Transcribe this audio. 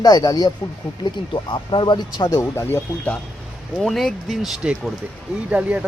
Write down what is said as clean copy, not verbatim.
Dahlia ফুল ফুটলে কিন্তু আপনার বাড়ির ছাদেও ডালিয়া ফুলটা অনেক দিন স্টে করবে। এই ডালিয়াটা।